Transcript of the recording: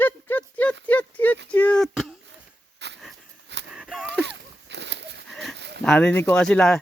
Cute, cute, cute, cute, cute, cute. Narinig ko kasi.